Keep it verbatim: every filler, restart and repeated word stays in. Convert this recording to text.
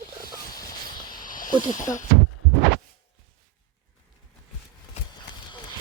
어, 됐다.